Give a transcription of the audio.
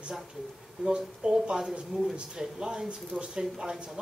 Exactly, because all particles move in straight lines, but those straight lines are